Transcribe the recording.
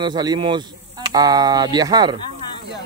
Salimos a viajar.